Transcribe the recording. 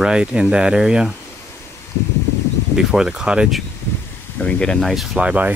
Right in that area before the cottage, and we can get a nice flyby.